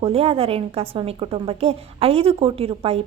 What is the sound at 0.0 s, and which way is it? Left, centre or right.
A woman's voice, right.